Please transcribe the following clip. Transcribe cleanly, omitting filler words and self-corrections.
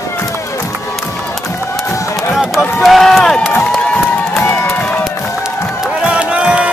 Right on, Coach Brad! Right on.